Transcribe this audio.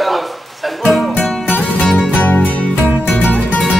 San Gusto.